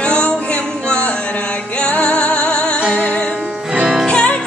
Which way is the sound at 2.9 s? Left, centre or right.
Left.